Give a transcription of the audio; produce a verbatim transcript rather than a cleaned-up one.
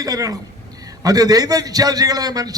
തരണം. അത് ദൈവവിശ്വാസികളെ മനസ്സിലാ.